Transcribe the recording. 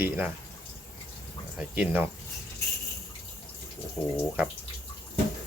นะ ให้กินเนาะ โอ้โหครับ